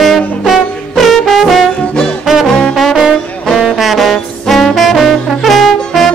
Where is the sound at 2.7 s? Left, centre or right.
Centre.